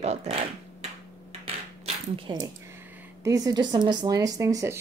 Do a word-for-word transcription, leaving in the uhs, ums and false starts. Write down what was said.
About that. Okay. These are just some miscellaneous things that